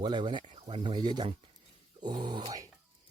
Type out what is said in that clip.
อะไรวะเนี่ยควันทำไมเยอะจัง โอ้ย